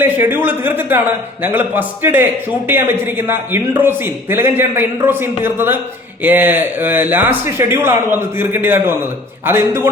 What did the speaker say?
Schedule തീർത്തിട്ടാണ് ഞങ്ങൾ first day shoot ചെയ്യാൻ വെച്ചിരിക്കുന്ന ഇൻട്രോ സീൻ, തിലകൻ ചേട്ടന്റെ ഇൻട്രോ സീൻ തീർത്തത്. ലാസ്റ്റ് ഷെഡ്യൂളാണ് വന്ന് തീർക്കേണ്ടതായിട്ട് വന്നത്. അതെന്തുകൊണ്ട്?